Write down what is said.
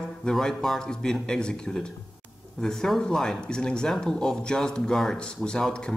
the right part is being executed. The third line is an example of just guards without